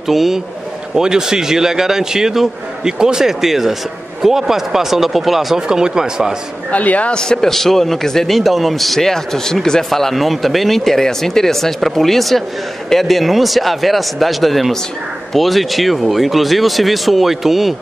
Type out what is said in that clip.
181, onde o sigilo é garantido e, com certeza, com a participação da população fica muito mais fácil. Aliás, se a pessoa não quiser nem dar o nome certo, se não quiser falar nome também, não interessa. O interessante para a polícia é a denúncia, a veracidade da denúncia. Positivo. Inclusive o serviço 181,